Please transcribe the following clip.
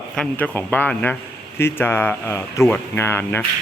ท่านเจ้าของบ้านนะที่จะตรวจงานนะ